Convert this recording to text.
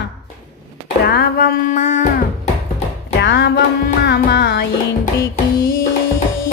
రావమ్మ రావమ్మ మా ఇంటికి.